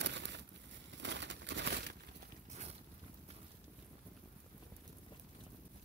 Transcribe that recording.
(no speech)